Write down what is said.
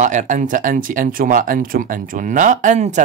أنت، أنت، أنتما، أنتم، أنتن. أنت.